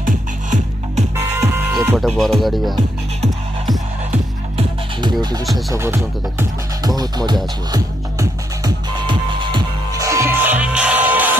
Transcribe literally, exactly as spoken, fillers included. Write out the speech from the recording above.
ଏପଟେ ବର ଗାଡ଼ି ବାହାରିଲା। ଭିଡ଼ିଓଟିକୁ ଶେଷ ପର୍ଯ୍ୟନ୍ତ ଦେଖନ୍ତୁ, ବହୁତ ମଜା ଆସିବ।